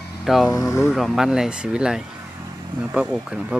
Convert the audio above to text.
Rau lub zos Npab Les Xis Vib Lais, ເມືອງປາກອູ ແຂວງຫຼວງພະ